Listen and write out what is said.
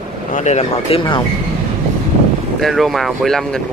Đó, đây là màu tím hồng. Dendro màu 15.000.